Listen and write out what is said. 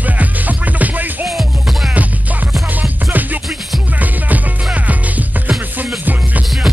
Back. I bring the play all around. By the time I'm done, you'll be $2.99 a pound. Coming from the butcher shop.